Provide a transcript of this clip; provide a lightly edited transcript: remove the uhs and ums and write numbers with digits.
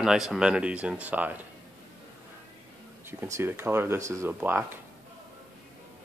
Nice amenities inside. As you can see, the color of this is a black.